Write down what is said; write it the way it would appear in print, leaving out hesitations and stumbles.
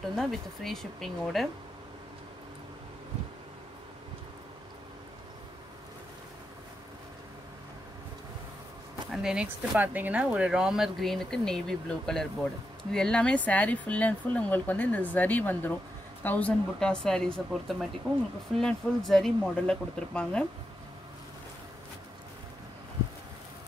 மட்டும்தான் with free ஷிப்பிங்கோட. அந்த next பார்த்தீங்கன்னா ஒரு Ramar க்ரீனுக்கு navy blue colour border. இது எல்லாமே saree full and full உங்களுக்கு வந்து இந்த ஜரி வந்துடும். 1000 புட்டா சாரீஸை பொறுத்த மட்டுக்கும் உங்களுக்கு full and full zari மாடலில் கொடுத்துருப்பாங்க.